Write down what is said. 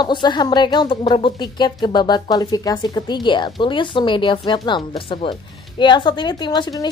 Usaha mereka untuk merebut tiket ke babak kualifikasi ketiga, tulis media Vietnam tersebut. Ya, saat ini timnas Indonesia